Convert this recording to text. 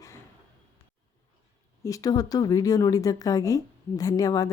ಇಷ್ಟು ಹೊತ್ತು ವಿಡಿಯೋ ನೋಡಿದ್ದಕ್ಕಾಗಿ ಧನ್ಯವಾದ.